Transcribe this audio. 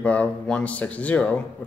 160,